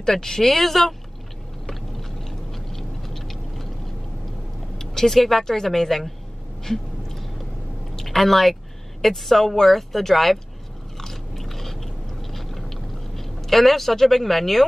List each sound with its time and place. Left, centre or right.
0.0 s speech: centre
1.7 s a sound: centre
4.7 s speech: centre
6.6 s a sound: centre
9.0 s speech: centre
11.0 s biting: centre